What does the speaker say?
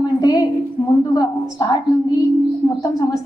అంటే ముందుగా స్టార్ట్ నుండి మొత్తం సమస్య.